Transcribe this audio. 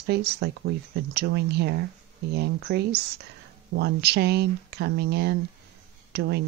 Space like we've been doing here, the increase, one chain, coming in, doing